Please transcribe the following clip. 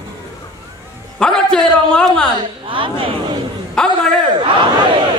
Vanotevera vamwe vaMwari. Amen. Here.